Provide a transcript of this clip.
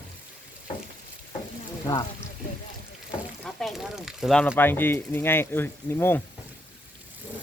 Salam la panh ki ni ngai, ni mông.